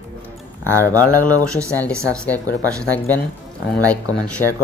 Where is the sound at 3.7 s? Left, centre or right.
Centre.